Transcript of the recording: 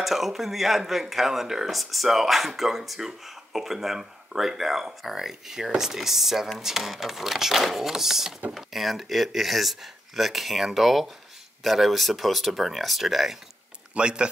To open the advent calendars. So I'm going to open them right now. All right, here is day 17 of rituals, and it is the candle that I was supposed to burn yesterday. Light the